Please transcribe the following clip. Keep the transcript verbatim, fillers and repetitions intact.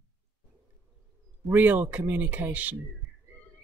Real communication.